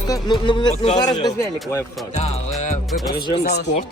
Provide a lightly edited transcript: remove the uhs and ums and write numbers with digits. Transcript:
Ну зараз без велика. Лайфхак. Да, але ви просто сказали, Режим спорт.